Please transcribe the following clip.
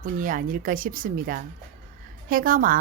덕분이 아닐까 싶습니다. 해가